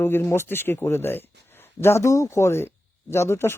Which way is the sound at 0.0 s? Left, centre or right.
Left.